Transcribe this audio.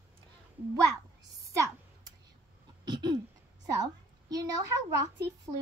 Well, so you know how Roxy flew